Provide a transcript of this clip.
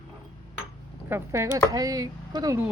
กาแฟก็ใช้ก็ต้องดู